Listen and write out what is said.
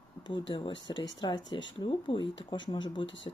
Буде ось реєстрація шлюбу, і також може бути.